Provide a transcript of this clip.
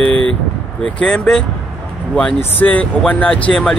Twekembe tulwanyise obwannakyemalira.